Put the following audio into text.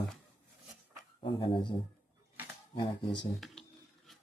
কোনখানে আছে? এখানে কি আছে?